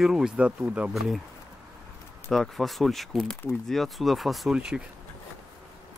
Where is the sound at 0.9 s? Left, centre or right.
Centre.